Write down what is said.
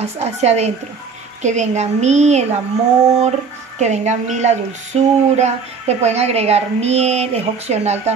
Hacia adentro. Que venga a mí el amor, que venga a mí la dulzura. Le pueden agregar miel, es opcional.